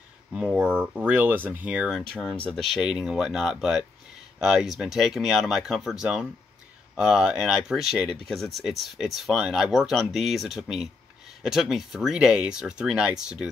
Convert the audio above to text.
More realism here in terms of the shading and whatnot, but he's been taking me out of my comfort zone, and I appreciate it because it's fun. I worked on these. It took me 3 days or 3 nights to do.